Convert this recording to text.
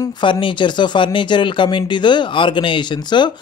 Furniture. So furniture will come into the organization. So